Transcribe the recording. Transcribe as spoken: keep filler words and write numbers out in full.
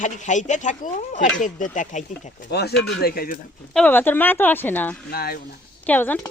খালি খাইতে থাকুম, অসেদ্ধতা খাইতে থাকুম। অসেদ্ধ যাই খাইতে থাকো। এ বাবা, তোর মা তো আসে না। না, আইবো না। কে বাজান?